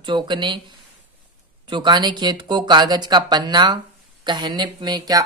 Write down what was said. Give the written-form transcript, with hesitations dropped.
चौकाने खेत को कागज का पन्ना कहने में क्या